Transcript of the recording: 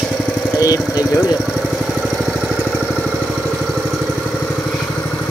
Im thì dữ vậy.